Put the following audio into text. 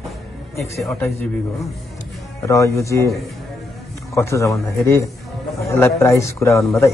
128 जिबीको हो। र यो चाहिँ कस्तो छ भन्दाखेरि यसलाई प्राइस कुरा गर्नुभन्दा।